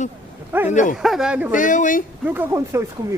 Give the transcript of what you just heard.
Entendeu? Caralho, mano. Eu, hein? Nunca aconteceu isso comigo.